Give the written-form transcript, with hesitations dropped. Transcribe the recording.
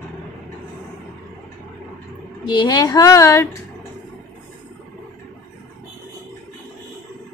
ये है हार्ट।